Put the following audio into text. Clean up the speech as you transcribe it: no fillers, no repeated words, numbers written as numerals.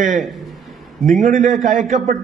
നിങ്ങളിലേക്ക് അയക്കപ്പെട്ട.